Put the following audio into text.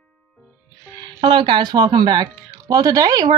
Hello guys, welcome back. Well, today we're